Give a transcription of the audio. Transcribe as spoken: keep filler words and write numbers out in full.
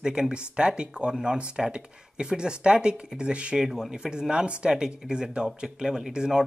They can be static or non-static. If it is a static, it is a shared one. If it is non-static, it is at the object level. It is not.